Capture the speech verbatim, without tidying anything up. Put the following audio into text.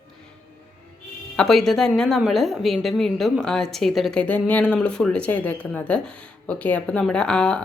അപ്പോൾ ഇത് തന്നെ നമ്മൾ വീണ്ടും വീണ്ടും ചെയ്തെടുക്കുക. ഇത് തന്നെയാണ് നമ്മൾ ഫുള്ള് ചെയ്തേക്കുന്നത്. ഓക്കെ, അപ്പോൾ നമ്മുടെ ആ.